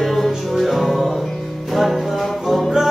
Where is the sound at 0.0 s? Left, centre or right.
Centre.